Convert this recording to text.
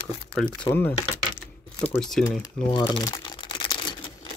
Как коллекционные. Такой стильный, нуарный.